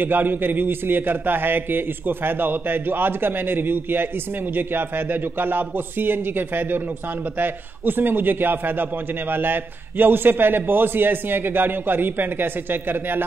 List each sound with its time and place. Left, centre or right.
0.0 s a man's voice: right